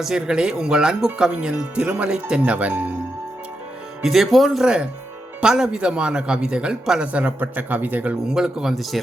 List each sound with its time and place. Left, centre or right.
0.0 s speech: centre
4.0 s speech: centre